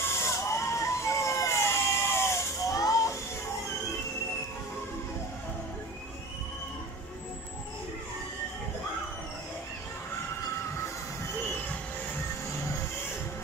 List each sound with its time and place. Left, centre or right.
0.1 s emergency vehicle: left
2.6 s hiss: left
12.5 s music: left